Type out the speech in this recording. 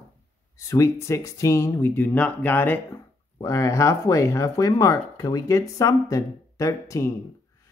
Sweet 16. We do not got it. All right, halfway mark. Can we get something? 13.